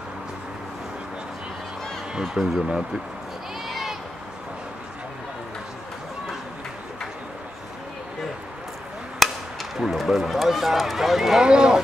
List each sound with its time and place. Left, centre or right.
2.1 s speech: centre
3.6 s a sound: centre
9.2 s speech: centre
11.4 s speech: centre